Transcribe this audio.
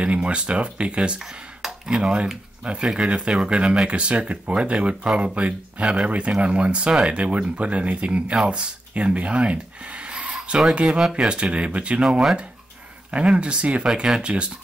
Any more stuff because, you know, I figured if they were going to make a circuit board, they would probably have everything on one side. They wouldn't put anything else in behind. So I gave up yesterday, but you know what? I'm going to just see if I can't just